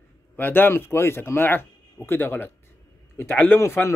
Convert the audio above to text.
فده مش كويس يا جماعة، وكده غلط. اتعلموا فن.